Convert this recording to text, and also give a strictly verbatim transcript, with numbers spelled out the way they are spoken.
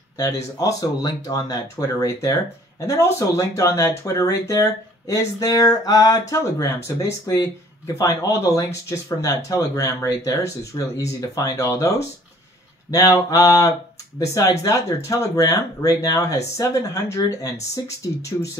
That is also linked on that Twitter right there. And then also linked on that Twitter right there is their uh, Telegram. So basically, you can find all the links just from that Telegram right there. So it's real easy to find all those. Now, uh, besides that, their Telegram right now has seven hundred sixty-two